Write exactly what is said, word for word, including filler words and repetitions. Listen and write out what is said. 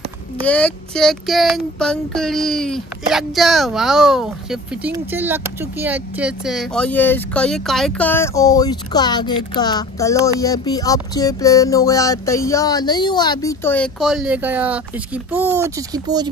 एक सेकेंड पंखुड़ी लग जा। वाओ ये फिटिंग से लग चुकी है अच्छे से। और ये इसका ये काय का है? ओ इसका आगे का। चलो ये भी अब से प्लेन हो गया तैयार। नहीं हुआ अभी तो एक और ले गया। इसकी पूंछ, इसकी पूंछ।